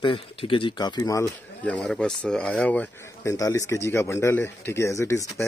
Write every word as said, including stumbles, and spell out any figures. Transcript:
ठीक है जी, काफ़ी माल ये हमारे पास आया हुआ है, पैंतालीस के जी का बंडल है, ठीक है, as it is.